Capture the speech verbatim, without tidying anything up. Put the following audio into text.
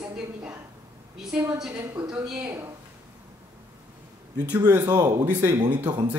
예상됩니다. 미세먼지는 보통이에요. 유튜브에서 오디세이 모니터 검색.